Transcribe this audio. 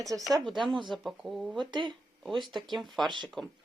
Це все будемо запаковувати ось таким фаршиком.